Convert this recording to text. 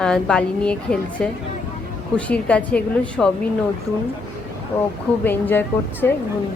বালি নিয়ে খেলছে। খুশির কাছে এগুলো সবই নতুন, ও খুব এনজয় করছে।